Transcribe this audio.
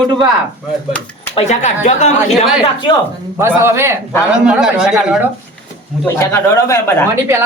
મોટુભા. બસ બસ. પૈસા કાઢજો કે આમ ખીજામાં રાખજો. બસ હવે ભારતમાં પૈસા કાઢો. પૈસા કાઢો રો ભાઈ બધા. મને પેલા.